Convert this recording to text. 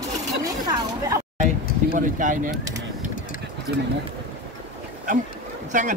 ไม่เขาไปเอา ที่บ่ได้จ่ายเนี่ย คือนี่นะ สั่ง